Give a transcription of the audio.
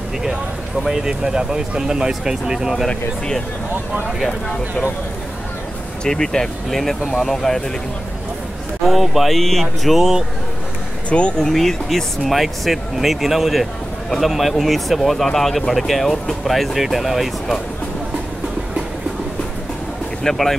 ठीक है। तो मैं ये देखना चाहता हूँ इसके अंदर नॉइज़ कैंसिलेशन वगैरह कैसी है, ठीक है। तो चलो JB tag लेने तो मानो का आए थे, लेकिन ओ भाई जो उम्मीद इस माइक से नहीं थी ना मुझे, मतलब मैं उम्मीद से बहुत ज़्यादा आगे बढ़ के आया। और जो प्राइस रेट है ना भाई इसका, इसने बड़ा।